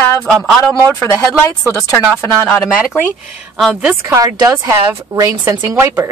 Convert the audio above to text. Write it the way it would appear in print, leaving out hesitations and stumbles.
Have auto mode for the headlights. They'll just turn off and on automatically. This car does have rain sensing wipers.